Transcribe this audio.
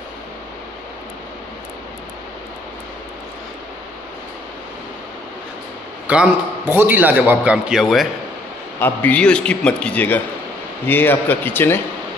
काम बहुत ही लाजवाब काम किया हुआ है, आप वीडियो स्किप मत कीजिएगा। ये आपका किचन है।